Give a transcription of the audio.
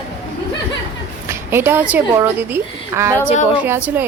এটা হচ্ছে বড় দিদি, আর যে বসে আছিল।